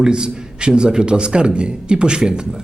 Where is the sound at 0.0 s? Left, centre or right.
Centre.